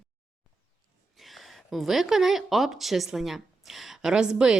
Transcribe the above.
Виконай обчислення. Розбий.